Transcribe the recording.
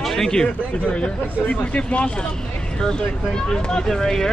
Thank you. Ethan right here. We came from Austin. Perfect, thank you. Ethan right here.